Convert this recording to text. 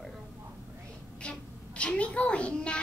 Can we go in now?